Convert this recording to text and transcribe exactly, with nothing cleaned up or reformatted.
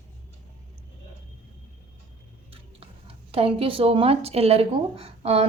Thank you so much ಎಲ್ಲರಿಗೂ.